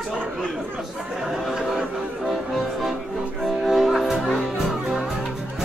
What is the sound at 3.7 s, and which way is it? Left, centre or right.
Music, centre.